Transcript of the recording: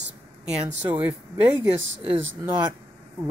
And so if Vegas is not